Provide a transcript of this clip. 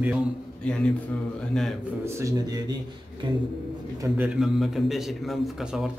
يعني هنا في السجنه ديالي كنبيع الحمام، ما كنبيعش الحمام في كاساورتا.